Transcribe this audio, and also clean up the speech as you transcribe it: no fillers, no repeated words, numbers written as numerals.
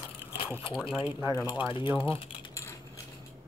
for Fortnite, not gonna lie to you.